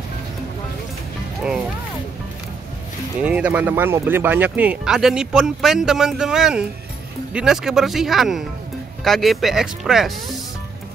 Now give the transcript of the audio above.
Ini teman-teman, mobilnya banyak nih. Ada Nippon Paint teman-teman. Dinas Kebersihan, KGP Express.